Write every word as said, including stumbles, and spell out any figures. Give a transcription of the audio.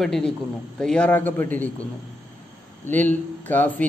പ്പെട്ടിരിക്കുന്നു, തയ്യാറാക്കപ്പെട്ടിരിക്കുന്നു. ലിൽ കാഫി.